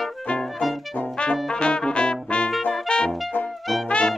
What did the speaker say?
(no speech)